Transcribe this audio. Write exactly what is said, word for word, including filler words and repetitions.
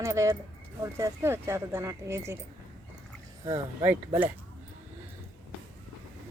లేదు, చేస్తే వచ్చేస్తుంది అన్నట్టు ఈజీగా. రైట్, భలే.